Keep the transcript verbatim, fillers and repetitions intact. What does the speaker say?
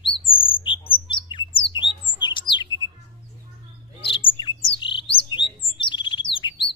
(no speech)